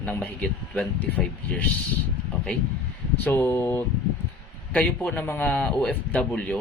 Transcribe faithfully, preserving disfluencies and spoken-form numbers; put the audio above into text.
Ng mahigit twenty-five years. Okay? So, kayo po na mga O F W,